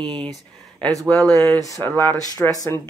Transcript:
As well as a lot of stress and